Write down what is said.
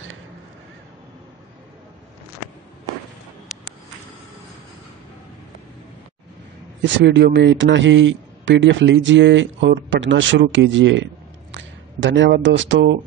इस वीडियो में इतना ही। PDF लीजिए और पढ़ना शुरू कीजिए। धन्यवाद दोस्तों।